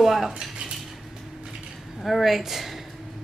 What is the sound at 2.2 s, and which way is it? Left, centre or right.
Speech, centre.